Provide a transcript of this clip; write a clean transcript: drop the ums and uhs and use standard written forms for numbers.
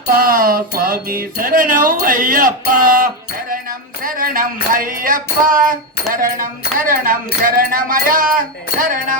స్వామి శరణం అయ్యప్ప. శరణం శరణం అయ్యప్ప, శరణం శరణం శరణమయ శరణం.